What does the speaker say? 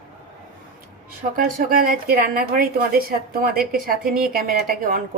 সকাল সকাল আজকে রান্নাঘরেই তোমাদেরকে সাথে নিয়ে ক্যামেরাটাকে অন।